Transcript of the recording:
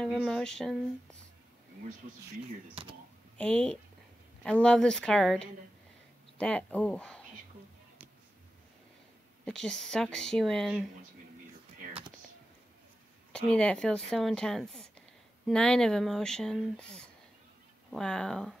Of Emotions. We weren't supposed to be here this long. 8. I love this card. That, oh. She's cool. It just sucks you in. She wants me to meet her parents. To me, that feels so intense. 9 of Emotions. Wow.